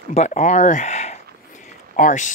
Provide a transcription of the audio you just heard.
But our